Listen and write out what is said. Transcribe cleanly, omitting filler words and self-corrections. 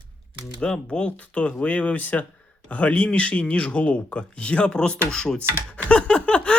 Да, болт то виявився галіміший, ніж головка. Я просто в шоці.